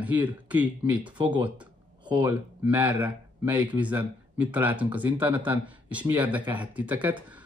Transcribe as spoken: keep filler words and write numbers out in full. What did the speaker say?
Hír, ki mit fogott, hol, merre, melyik vízen, mit találtunk az interneten, és mi érdekelhet titeket.